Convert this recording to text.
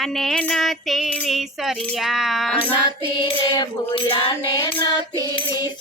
ને નથી વિસર્યા. નથી રે ભૂલા ને નથી.